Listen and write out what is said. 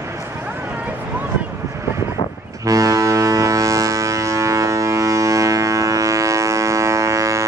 (no speech)